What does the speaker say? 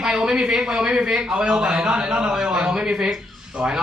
ไบโอไม่มีฟิกไบโอไม่มีฟิก เอาไอโอก่อนไอ้นอนไอ้นอนเอาไอโอ ไบโอไม่มีฟิกสวย